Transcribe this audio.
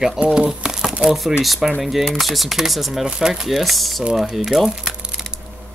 Got all three Spider-Man games just in case, as a matter of fact. Yes, so here you go.